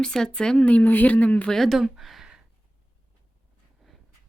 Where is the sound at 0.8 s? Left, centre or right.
Left.